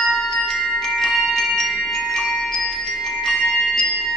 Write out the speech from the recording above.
(no speech)